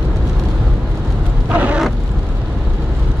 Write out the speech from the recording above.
(no speech)